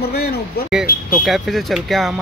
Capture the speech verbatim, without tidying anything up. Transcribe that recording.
तो कैफे से चल के हम।